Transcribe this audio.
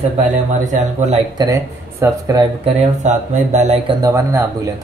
सबसे पहले हमारे चैनल को लाइक करें, सब्सक्राइब करें और साथ में बेल आइकन दबाना ना भूलें।